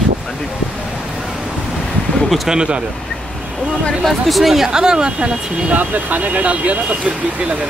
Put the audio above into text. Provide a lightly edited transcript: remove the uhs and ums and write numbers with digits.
Aunty वो कुछ कहना चाह रहे हैं? वो हमारे पास कुछ नहीं है, अब हमारा खाना छीनेगा। आपने खाने का डाल दिया ना तो फिर पीछे लगे।